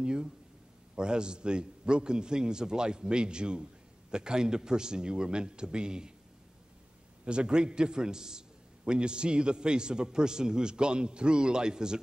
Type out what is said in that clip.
You? Or has the broken things of life made you the kind of person you were meant to be? There's a great difference when you see the face of a person who's gone through life, as it